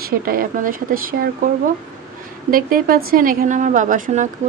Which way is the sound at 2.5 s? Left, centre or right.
Right.